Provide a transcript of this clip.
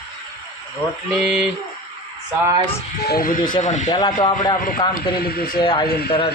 રોટલી, છાશ એવું બધું છે. પણ પહેલાં તો આપણે આપણું કામ કરી લીધું છે આવીને તરત.